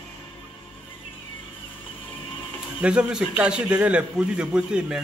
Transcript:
Les gens veulent se cacher derrière les produits de beauté, mais